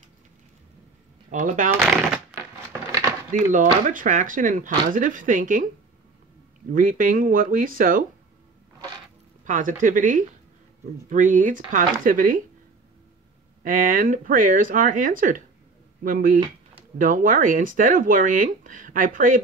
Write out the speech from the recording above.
All about the law of attraction and positive thinking, reaping what we sow. Positivity breeds positivity, and prayers are answered when we don't worry. Instead of worrying, I pray.